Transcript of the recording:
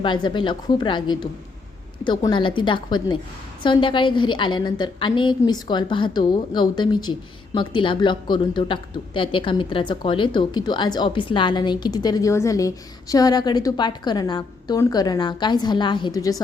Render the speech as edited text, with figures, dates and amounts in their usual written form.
बाळजाबाईला खूप राग येतो, तो कुणाला ती दाखवत नाही. संध्याकाळी घरी आल्यानंतर अनेक मिस कॉल पाहतो गौतमीचे, मग तिला ब्लॉक करून तो टाकतो. त्यात एका मित्राचा कॉल येतो की तू आज ऑफिसला आला नाही, कितीतरी दिवस झाले, शहराकडे तू पाठ करना, तोंड करना, काय झालं आहे तुझ्या?